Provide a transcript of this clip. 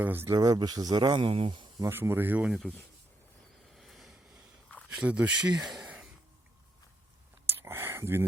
Зараз для верби ще зарано, ну, в нашому регіоні тут йшли дощі. 2